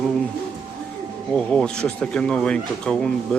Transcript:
Ого, щось таке новеньке, кавун.